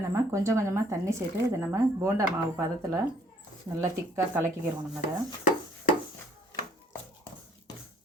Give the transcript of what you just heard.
நம்ம கொஞ்சம் கொஞ்சமாக தண்ணி சேர்த்து இதை நம்ம போண்டா மாவு பதத்தில் நல்லா திக்காக கலக்கிக்கிறோம் நம்ம அதை.